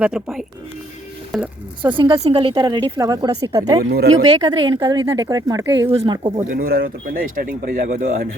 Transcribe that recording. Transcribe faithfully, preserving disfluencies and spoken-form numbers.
ಐವತ್ತು ರೂಪಾಯಿ. So single single ಈ ಥರ ರೆಡಿ ಫ್ಲವರ್ ಕೂಡ ಸಿಕ್ಕತ್ತೆ. ನೀವು ಬೇಕಾದ್ರೆ ಏನಕ್ಕಾದ್ರೂ ಇದನ್ನ ಡೆಕೋರೇಟ್ ಮಾಡ್ಕೆ ಯೂಸ್ ಮಾಡ್ಕೋಬಹುದು. ಇದು ನೂರ ಅರವತ್ತು ರೂಪಾಯಿಂದ ಸ್ಟಾರ್ಟಿಂಗ್ ಪ್ರೈಸ್ ಆಗೋದು.